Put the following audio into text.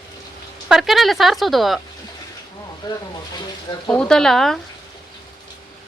ಪರ್ಕೆನಲ್ಲೇ ಸಾರಿಸೋದು. ಹೌದಲ್ಲ?